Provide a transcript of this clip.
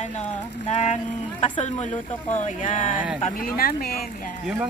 Ng Pasol Mo Luto Ko. Yan. Family namin. Yan. Yung mga